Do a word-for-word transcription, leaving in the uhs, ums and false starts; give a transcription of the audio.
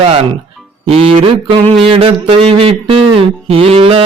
இருக்கும் இடத்தை விட்டு இல்லா.